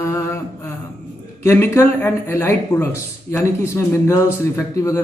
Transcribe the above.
Chemical and allied products, यानी कि इसमें मिनरल्स, रिफ्रैक्टरी वगैरह।